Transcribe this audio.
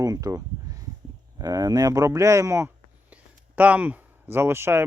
Ґрунту не обробляємо. Там залишаємо.